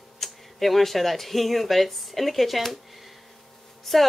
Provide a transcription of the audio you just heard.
I didn't want to show that to you, but it's in the kitchen. So,